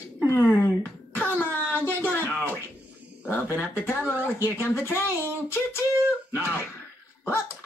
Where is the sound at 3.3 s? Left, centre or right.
Left.